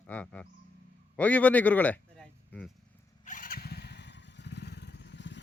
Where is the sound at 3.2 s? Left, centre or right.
Left.